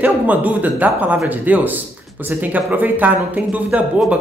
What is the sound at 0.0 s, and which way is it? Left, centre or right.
Speech, right.